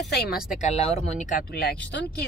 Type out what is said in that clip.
Θα είμαστε καλά ορμονικά τουλάχιστον και.